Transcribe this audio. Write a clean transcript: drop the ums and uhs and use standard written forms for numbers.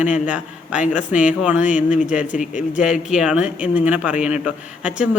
അങ്ങനെയല്ല, ഭയങ്കര സ്നേഹമാണ് എന്ന് വിചാരിക്കുകയാണ് എന്നിങ്ങനെ പറയണം കേട്ടോ. അച്ഛൻ.